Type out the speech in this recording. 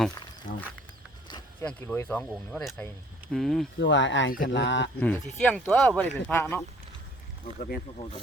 เอา เสี่ยงกิโลสององค์นี่ว่าได้ใส่นี่ คือว่าอ้ายกันละ สิเสี่ยงตัวบ่ได้เป็นพระเนาะ มันก็เป็นพระองค์